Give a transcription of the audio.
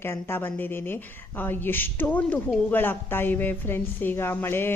ಅಂತ ಬಂದಿದ್ದೀನಿ. ಎಷ್ಟೊಂದು ಹೂವುಗಳಾಗ್ತಾ ಇವೆ ಫ್ರೆಂಡ್ಸ್. ಈಗ ಮಳೆ.